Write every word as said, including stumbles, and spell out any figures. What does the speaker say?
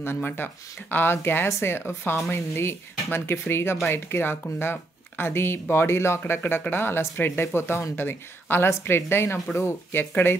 అనమాట. ఆ gas form అయింది మనకి ఫ్రీగా బయటికి రాకుండా అది బాడీలో అక్కడక్కడక్కడ అలా స్ప్రెడ్ అయిపోతూ ఉంటుంది. అలా స్ప్రెడ్ అయినప్పుడు ఎక్కడైతే